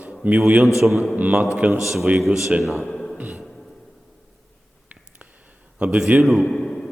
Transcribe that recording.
miłującą matkę swojego Syna. Aby wielu